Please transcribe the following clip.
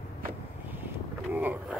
All